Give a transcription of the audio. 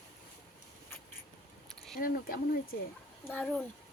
কেন, কেমন হয়েছে? দারুণ।